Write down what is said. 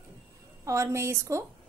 और मैं इसको